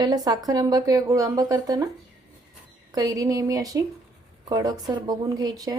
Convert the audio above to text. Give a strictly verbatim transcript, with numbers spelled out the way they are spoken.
आपल्याला साखर आंबा किंवा गुळ आंबा करताना कैरी नेहमी अशी कडकसर बघून घ्यायची आहे.